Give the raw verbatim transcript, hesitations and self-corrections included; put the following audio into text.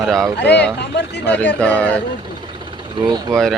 మరి ఆగుతుందా? మరి ఇంకా రూప్ వైర్.